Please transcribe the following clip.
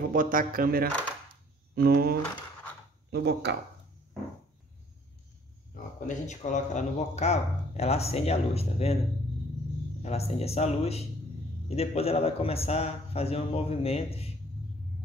Vou botar a câmera no bocal. Ó, quando a gente coloca ela no bocal, ela acende a luz, tá vendo? Ela acende essa luz e depois ela vai começar a fazer uns movimentos.